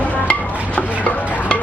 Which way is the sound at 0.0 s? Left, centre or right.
Left.